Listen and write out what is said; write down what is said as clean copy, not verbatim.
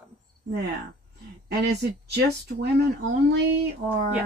Yeah. And is it just women only, or?